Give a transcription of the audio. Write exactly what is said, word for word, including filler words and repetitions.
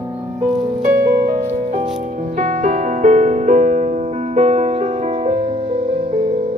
(no speech)